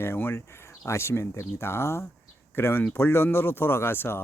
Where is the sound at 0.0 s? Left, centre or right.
Left.